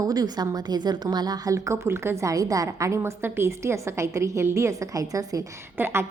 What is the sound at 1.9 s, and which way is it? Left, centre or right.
A woman's voice, right.